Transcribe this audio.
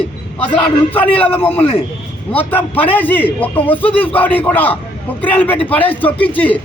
అసలు అటు నుంచోని లేదా మమ్మల్ని మొత్తం పడేసి ఒక్క వస్తువు తీసుకోవని కూడా కుక్కరేలు పెట్టి పడేసి తొక్కించి.